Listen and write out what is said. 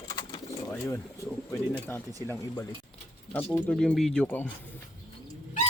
So ayun. So pwede na natin silang ibalik. Naputol yung video ko.